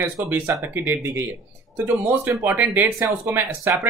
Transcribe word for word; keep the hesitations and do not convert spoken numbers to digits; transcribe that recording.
इसको बीस सात तक की डेट दी गई है। तो जो most important dates हैं उसको मैं सेपरेट।